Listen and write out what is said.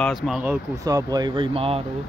Guys, my local Subway remodel.